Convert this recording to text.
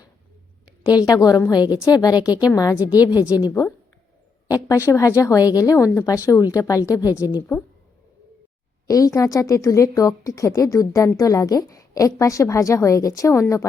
তেলটা গরম হয়ে গেছে, এবার একে একে মাছ দিয়ে ভেজে নিব। এক পাশে ভাজা হয়ে গেলে অন্য পাশে উল্টে পাল্টে ভেজে নিব। এই কাঁচা তেঁতুলের টকটি খেতে দুর্দান্ত লাগে। এক পাশে ভাজা হয়ে গেছে, অন্য।